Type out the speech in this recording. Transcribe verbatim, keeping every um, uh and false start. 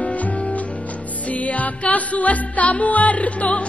Si acaso está muerto.